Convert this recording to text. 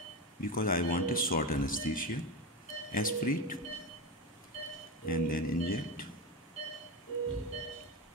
Because I want a short anesthesia. Aspirate and then inject.